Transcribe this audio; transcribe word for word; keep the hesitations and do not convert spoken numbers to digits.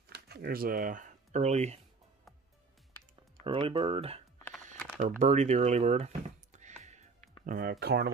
There's a early, early bird, or Birdie the early bird. Uh, Carnival.